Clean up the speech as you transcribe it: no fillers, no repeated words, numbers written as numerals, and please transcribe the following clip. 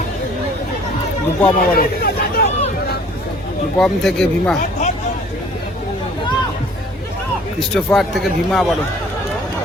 রূপম আবারও, রূপম থেকে ভীমা, ক্রিস্টোফার থেকে ভীমা আবারও।